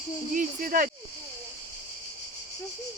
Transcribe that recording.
Йдіть, сідай.